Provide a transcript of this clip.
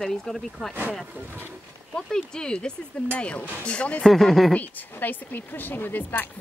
So he's got to be quite careful. What they do, this is the male, he's on his front feet, basically pushing with his back.